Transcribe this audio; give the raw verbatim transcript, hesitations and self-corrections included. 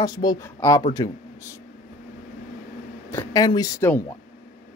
Possible opportunities. And we still won.